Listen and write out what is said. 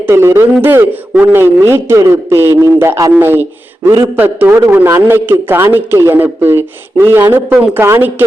இருந்து உன்னை மீட்டெடுப்பேன். இந்த அன்னை விருப்பத்தோடு உன் அன்னைக்கு காணிக்கை அனுப்பு. நீ அனுப்பும் காணிக்கை.